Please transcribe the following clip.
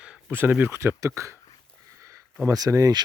Bu sene bir kutu yaptık. Ama seneye inşallah.